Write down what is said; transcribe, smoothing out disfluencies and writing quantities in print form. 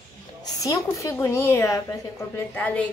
5 figurinhas, galera, pra ser completada aí.